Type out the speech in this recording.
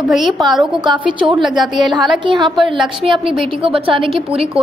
भाई पारो को काफी चोट लग जाती है। हालांकि यहाँ पर लक्ष्मी अपनी बेटी को बचाने की पूरी